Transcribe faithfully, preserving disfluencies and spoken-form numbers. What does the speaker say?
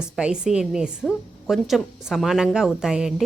Spiciness కొంచెం సమానంగా అవుతాయండి.